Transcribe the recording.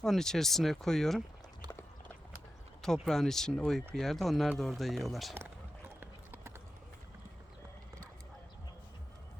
Onun içerisine koyuyorum. Toprağın içinde oyuk bir yerde. Onlar da orada yiyorlar.